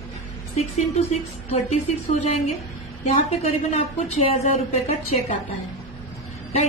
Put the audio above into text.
6 into 6 36 हो जाएंगे। यहाँ पे करीबन आपको 6000 रुपए का चेक आता है, राइट।